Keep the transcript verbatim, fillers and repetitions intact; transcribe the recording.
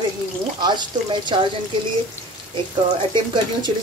रही हूँ। आज तो मैं चार जन के लिए एक अटेम्प्ट कर रही हूँ चिली।